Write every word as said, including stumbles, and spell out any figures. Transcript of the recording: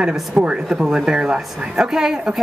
Kind of a sport at the Bull and Bear last night. Okay, okay.